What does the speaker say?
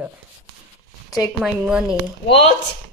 Take my money. What?